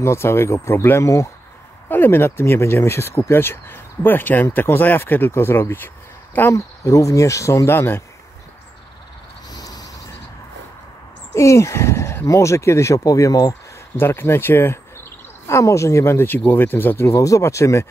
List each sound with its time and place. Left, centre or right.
0.0 s speech: left
1.9 s speech: left
6.5 s speech: left
9.5 s a sound: left
11.3 s speech: left
13.9 s speech: left
17.1 s speech: left